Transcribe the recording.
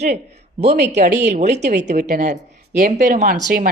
பூமிக்கு அடியில் ஒளித்து வைத்து விட்டனர். எம்பெருமான் ஸ்ரீமன்.